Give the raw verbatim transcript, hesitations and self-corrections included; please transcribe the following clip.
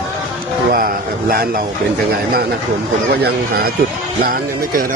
ว่าร้านเราเป็นยังไงบ้างนะผมผมก็ยังหาจุดร้านยังไม่เจอนะ